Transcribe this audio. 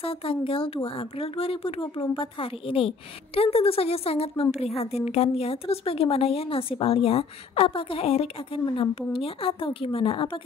Tanggal 2 April 2024 hari ini. Dan tentu saja sangat memprihatinkan ya. Terus bagaimana ya nasib Alia? Apakah Erik akan menampungnya atau gimana? Apakah